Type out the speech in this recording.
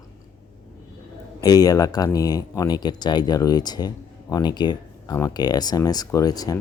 এই এলাকা নিয়ে অনেকের চাহিদা রয়েছে, অনেকে আমাকে SMS করেছেন।